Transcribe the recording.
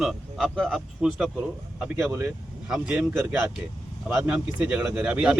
आपका आप फुल स्टॉप करो. अभी क्या बोले, हम जेम करके आते हैं, अब बाद में हम किससे झगड़ा करें अभी?